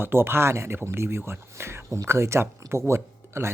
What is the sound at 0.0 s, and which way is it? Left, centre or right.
Speech, right.